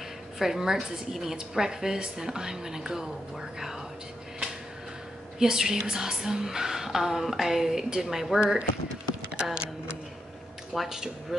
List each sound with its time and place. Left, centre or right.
0.4 s a woman's voice: centre
5.4 s a woman's voice: centre
8.4 s a woman's voice: centre
10.7 s speech: centre